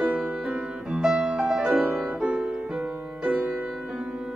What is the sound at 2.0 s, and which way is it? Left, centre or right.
Music, centre.